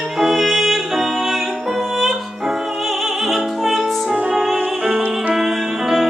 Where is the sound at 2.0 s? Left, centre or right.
Centre.